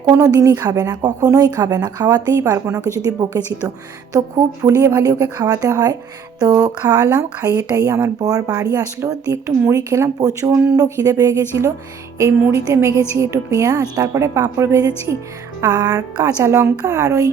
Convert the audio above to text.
কোনো দিনই খাবে না, কখনোই খাবে না, খাওয়াতেই পারবো না ওকে যদি বকেছি তো। তো খুব ভুলিয়ে ভালিয়ে ওকে খাওয়াতে হয়। তো খাওয়ালাম, খাইয়ে টাইয়ে আমার বর বাড়ি আসলো, দিয়ে একটু মুড়ি খেলাম, প্রচণ্ড খিদে পেয়ে গেছিলো। এই মুড়িতে মেখেছি একটু পেঁয়াজ, তারপরে পাঁপড় ভেজেছি আর কাঁচা লঙ্কা আর ওই।